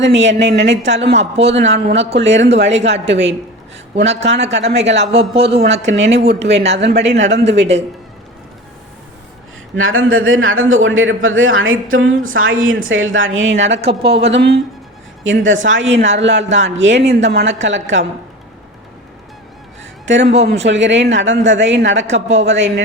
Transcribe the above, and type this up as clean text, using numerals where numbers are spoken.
நீ என்னை நினைத்தாலும் அப்போது நான் உனக்குள் இருந்து வழிகாட்டுவேன். உனக்கான கடமைகள் அவ்வப்போது உனக்கு நினைவூட்டுவேன். அதன்படி நடந்துவிடு. நடந்தது, நடந்து கொண்டிருப்பது அனைத்தும் சாயியின் செயல்தான். இனி நடக்கப் போவதும் இந்த சாயியின் அருளால் தான். ஏன் இந்த மனக்கலக்கம்? திரும்பவும் சொல்கிறேன், நடந்ததை நடக்கப் போவதை.